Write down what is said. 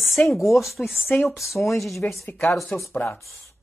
Sem gosto e sem opções de diversificar os seus pratos.